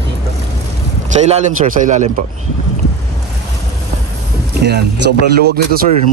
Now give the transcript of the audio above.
Sa ilalim, sir, sa ilalim po. Yan, sobrang luwag nito, sir.